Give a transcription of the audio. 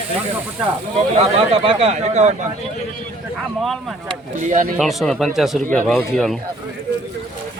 350. 385 રૂપિયા ભાવ થવાનો.